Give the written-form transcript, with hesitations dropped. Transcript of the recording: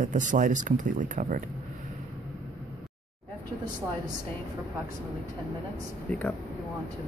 That the slide is completely covered. After the slide is stained for approximately 10 minutes, you go. You want to